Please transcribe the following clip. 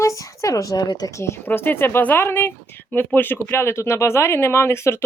Ось це рожевий такий. Простий, це базарний. Ми в Польщі купляли тут на базарі, нема в них сорту.